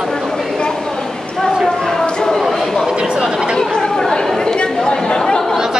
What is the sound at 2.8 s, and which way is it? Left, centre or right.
Speech, right.